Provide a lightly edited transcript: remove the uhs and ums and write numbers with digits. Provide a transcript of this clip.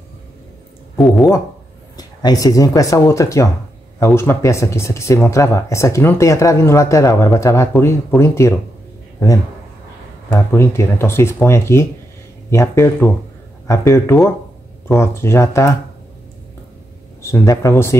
Empurrou. Aí vocês vêm com essa outra aqui, ó. A última peça aqui, essa aqui vocês vão travar. Essa aqui não tem a travinha no lateral, ela vai travar por inteiro. Tá vendo? Tá por inteiro. Então vocês põem aqui e apertou. Apertou, pronto, já tá. Se não der pra vocês.